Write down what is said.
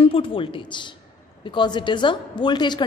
Input voltage, because it is a voltage.